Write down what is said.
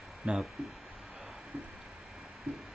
Nah,